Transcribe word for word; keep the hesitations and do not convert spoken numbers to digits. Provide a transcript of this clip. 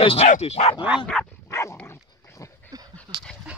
Считиш, а?